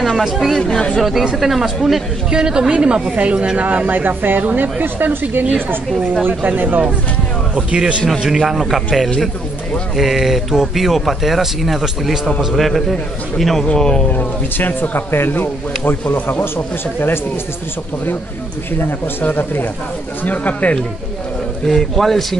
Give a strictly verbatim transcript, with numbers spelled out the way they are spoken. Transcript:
Να μας πει, να τους ρωτήσετε, να μας πούνε ποιο είναι το μήνυμα που θέλουν να μεταφέρουν, ποιος ήταν ο συγγενής τους που ήταν εδώ. Ο κύριος είναι ο Τζουλιάνο Καπέλι, ε, του οποίου ο πατέρας είναι εδώ στη λίστα όπως βλέπετε, είναι ο, ο Βιτσέντσο Καπέλι, ο υπολοχαγός, ο οποίος εκτελέστηκε στις τρεις Οκτωβρίου του χίλια εννιακόσια σαράντα τρία. Signor Capelli, eh, qual è il